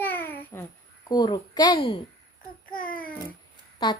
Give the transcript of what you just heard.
കുറുക്കൻ.